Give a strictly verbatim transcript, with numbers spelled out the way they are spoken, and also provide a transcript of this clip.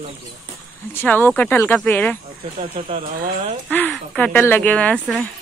अच्छा, वो कटहल का पेड़ है, छोटा छोटा रवा है, कटहल लगे हुए हैं उसमें।